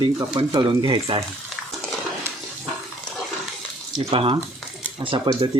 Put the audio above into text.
डिंक आपण तळून घ्यायचा आहे. हे पहा, अशा पद्धतीने.